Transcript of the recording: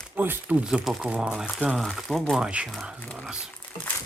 Ось тут запакували. Так, побачимо зараз.